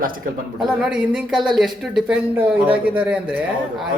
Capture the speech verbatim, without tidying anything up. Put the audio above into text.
Plastic ಅಲ್ಲಿ ಬಂದ್ಬಿಟ್ಟು. ಅಲ್ಲ ನೋಡಿ, ಹಿಂದಿನ ಕಾಲದಲ್ಲಿ ಎಷ್ಟು ಡಿಪೆಂಡ್ ಇದಾಗಿದ್ದಾರೆ ಅಂದ್ರೆ.